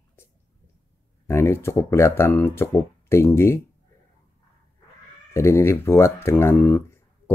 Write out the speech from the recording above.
Nah, ini cukup kelihatan cukup tinggi. Jadi ini dibuat dengan